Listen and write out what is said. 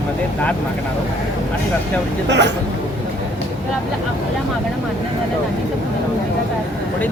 मध्ये दाद मागणार आहोत आणि रस्त्यावरची दाद पण सुरू करू. तर आपल्या आपल्या मागण्या मान्य झाल्या नाही तर पुढील भूमिका काय असणार? पुढील.